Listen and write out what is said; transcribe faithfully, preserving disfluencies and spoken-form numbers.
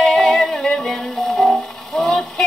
Living? Who's